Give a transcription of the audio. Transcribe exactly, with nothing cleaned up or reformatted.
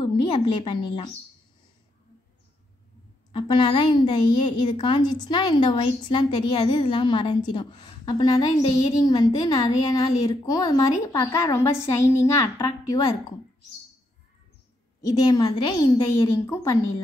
இப்படி அப்ளை பண்ணிடலாம். அப்போனா தான் இந்த இயர் இது காஞ்சிச்சுன்னா இந்த ஒயிட்ஸ்லாம் தெரியாது, இதெல்லாம் மறைஞ்சிடும். அப்போனா தான் இந்த இயரிங் வந்து நிறைய நாள் இருக்கும். அது மாதிரி பார்க்க ரொம்ப ஷைனிங்காக அட்ராக்டிவாக இருக்கும். இதே மாதிரி இந்த இயரிங்க்கும் பண்ணிடலாம்.